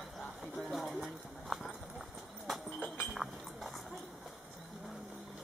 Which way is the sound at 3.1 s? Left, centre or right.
Centre.